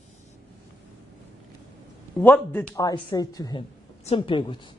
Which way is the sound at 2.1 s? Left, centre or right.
Centre.